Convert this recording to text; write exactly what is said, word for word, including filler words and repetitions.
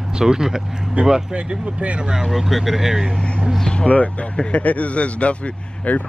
So we about, we about Give him a pan, give him a pan around real quick of the area. Look, there's nothing. Everybody.